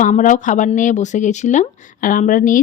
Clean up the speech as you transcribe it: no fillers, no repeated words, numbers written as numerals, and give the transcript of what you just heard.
আমরাও খাবার নিয়ে বসে গেছিলাম। আর আমরা নিয়ে।